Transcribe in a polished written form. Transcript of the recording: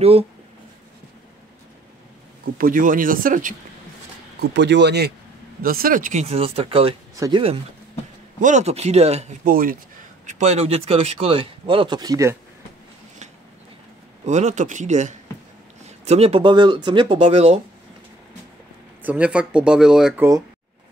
Jdu. Ku podivu ani zasedačky. Ku podivu ani zasedačky nic nezastrkali. Se divím. Ono to přijde, až pojedou děcka do školy. Ono to přijde. Ono to přijde. Co mě pobavilo, co mě fakt pobavilo, jako.